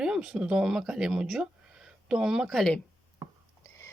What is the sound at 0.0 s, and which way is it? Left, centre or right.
Speech, centre.